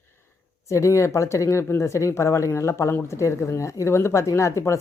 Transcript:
செடிங்க பழச்செடிங்க இப்போ இந்த செடிங்க பரவாயில்லைங்க, நல்லா பழம் கொடுத்துட்டே இருக்குதுங்க. இது வந்து பார்த்திங்கன்னா அத்திப்பழம்.